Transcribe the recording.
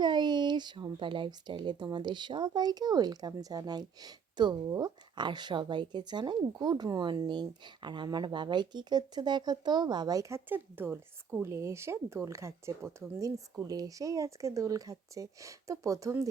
Guys, Shampa লাইফস্টাইলে তোমাদের সবাইকে welcome জানাই। তো আর সবাইকে জানাই গুড মর্নিং। আর আমার বাবাই কী করছে দেখো তো, বাবাই খাচ্ছে দোল। স্কুলে এসে দোল খাচ্ছে। প্রথম দিন স্কুলে এসেই আজকে দোল খাচ্ছে। তো প্রথম।